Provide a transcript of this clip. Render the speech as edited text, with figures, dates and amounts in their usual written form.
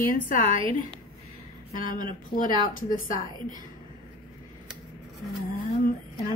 Inside, and I'm going to pull it out to the side. And I'm